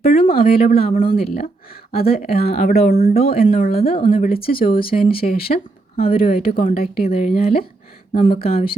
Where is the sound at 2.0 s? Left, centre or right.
Left.